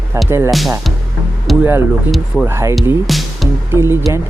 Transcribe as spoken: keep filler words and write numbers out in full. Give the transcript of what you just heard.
তাতে লেখা, "We are looking for highly intelligent."